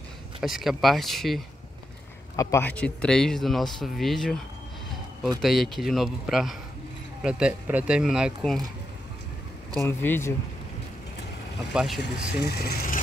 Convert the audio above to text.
Acho que a parte 3 do nosso vídeo. Voltei aqui de novo pra terminar com o vídeo. A parte do centro.